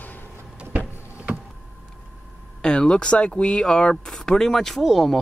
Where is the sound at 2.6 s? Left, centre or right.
Centre.